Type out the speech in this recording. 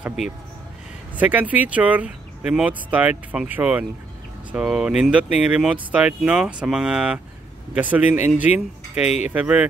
Kabip. Second feature, remote start function. So nindot ning remote start, no, sa mga gasoline engine kay if ever.